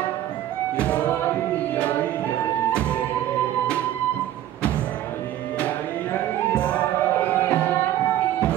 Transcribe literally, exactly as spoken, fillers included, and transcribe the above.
哟咿哟咿哟咿耶，呀咿呀咿呀咿呀。